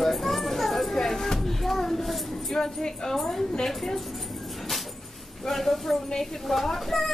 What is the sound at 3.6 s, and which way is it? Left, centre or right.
Dog, centre.